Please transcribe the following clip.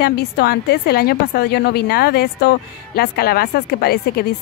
Han visto antes. El año pasado yo no vi nada de esto. Las calabazas que parece que